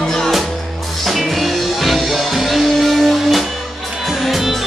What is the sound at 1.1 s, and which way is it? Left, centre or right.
Music, centre.